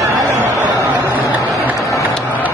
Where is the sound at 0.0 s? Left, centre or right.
Right.